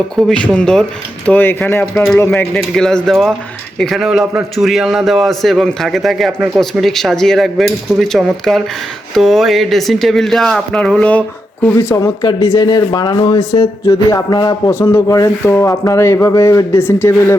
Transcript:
খুবই সুন্দর। তো এখানে আপনার হলো ম্যাগনেট গ্লাস দেওয়া, এখানে হলো আপনার চুড়ি আলনা দেওয়া আছে এবং থাকে থাকে আপনার কসমেটিক সাজিয়ে রাখবেন, খুবই চমৎকার। তো এই ড্রেসিং টেবিলটা আপনার হলো খুবই চমৎকার ডিজাইনের বানানো হয়েছে। যদি আপনারা পছন্দ করেন তো আপনারা এভাবে ড্রেসিং টেবিল।